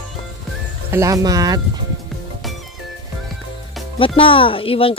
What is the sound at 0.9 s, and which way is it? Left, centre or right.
Speech, centre.